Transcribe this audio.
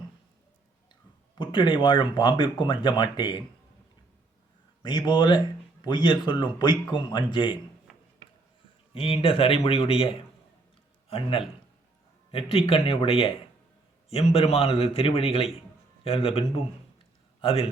புற்றிடை வாழும் பாம்பிற்கும் அஞ்ச மாட்டேன். மெய்போல பொய்யர் சொல்லும் பொய்க்கும் அஞ்சேன். நீண்ட சரைமொழியுடைய அண்ணல் நெற்றிக்கண்ணுடைய எம்பெருமானது திருவடிகளை சேர்ந்த பின்பும் அதில்.